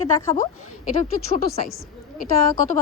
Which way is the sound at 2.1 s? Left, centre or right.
Left.